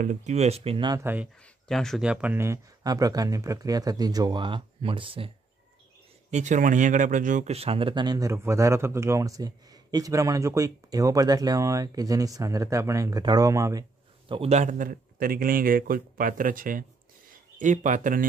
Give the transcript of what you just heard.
QSP ના થાય ત્યાં સુધી આપણને આ પ્રકારની પ્રક્રિયા થતી જોવા મળશે. એ જ પ્રમાણે અહીંયા આગળ આપણે જોયું કે સાંદ્રતાની અંદર વધારો થતો જોવા મળશે. એ જ પ્રમાણે જો કોઈ એવો પદાર્થ લેવામાં આવે કે જેની સાંદ્રતા આપણે ઘટાડવામાં આવે, તો ઉદાહરણ તરીકે લઈએ કે કોઈ પાત્ર છે, એ પાત્રની